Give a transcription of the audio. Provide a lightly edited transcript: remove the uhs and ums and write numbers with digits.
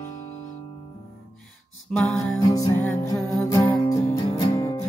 Smiles and her laughter.